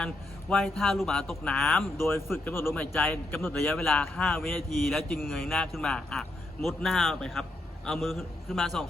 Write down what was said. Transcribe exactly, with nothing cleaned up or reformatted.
ว่ายท่าลูกหมาตกน้ำโดยฝึกกำหนดลมหายใจกำหนดระยะเวลา ห้า วินาที แล้วจึงเงยหน้าขึ้นมาอ่ะมุดหน้าไปครับ เอามือขึ้นมาสอง